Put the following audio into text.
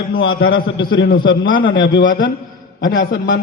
આ ધારાસભ્યશ્રીનું સન્માન અને અભિવાદન અને આ સન્માન.